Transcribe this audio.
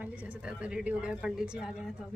जैसे तैसे रेडी हो गए, पंडित जी आ गए हैं तो अभी।